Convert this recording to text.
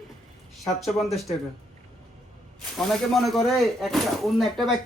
750 টাকা। অনেকে মনে করে একটা অন্য একটা ব্যাগ।